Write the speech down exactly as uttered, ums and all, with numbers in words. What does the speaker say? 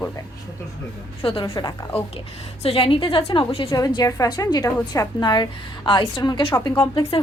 পড়বে? সতেরোশো টাকা। সতেরোশো টাকা, ওকে। সো যাই নিতে যাচ্ছেন, অবশ্যই যাবেন জিয়ার ফ্যাশন, যেটা হচ্ছে আপনার ইস্টার্ন মল্লিকা শপিং কমপ্লেক্সের।